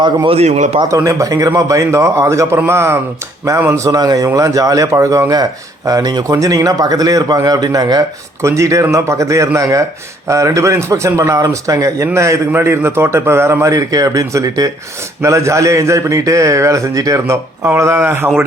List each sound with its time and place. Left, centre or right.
0.9 s a man's voice: right
3.7 s speech: right
8.4 s a man's voice: right
13.7 s a man's voice: right